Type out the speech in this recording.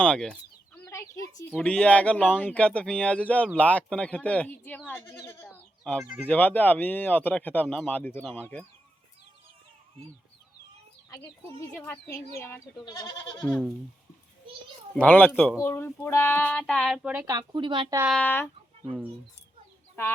আমাকে। আমরাই খেয়েছি। পুড়িয়ে আগে লঙ্কা তো পেঁয়াজ যা লাগতো না খেতে। ভিজে ভাত দিয়ে খেতাম। আর ভিজে ভাতে আমি অতটা খেতাম না, মা দিত না আমাকে। আগে খুব ভিজে ভাত খেয়েছি আমার ছোটবেলা। ভালো লাগতো। করুল পোড়া, তারপরে কাকুরি বাটা।